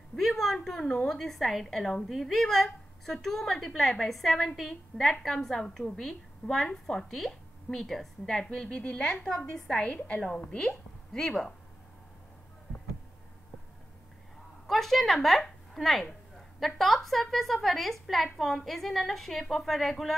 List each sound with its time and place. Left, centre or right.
0.1 s a sound: centre
1.0 s a woman's voice: centre; by 9.2 s left
9.2 s a woman's voice: centre
9.9 s a woman's voice: left
11.1 s a woman's voice: centre
14.7 s a woman's voice: centre